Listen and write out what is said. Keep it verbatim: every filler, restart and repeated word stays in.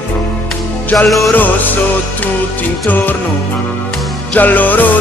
Giallo rosso tutti intorno, giallo rosso.